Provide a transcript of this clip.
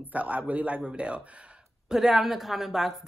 So I really like Riverdale. Put it out in the comment box.